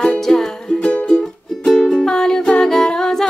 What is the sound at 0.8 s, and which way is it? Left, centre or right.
Music, left.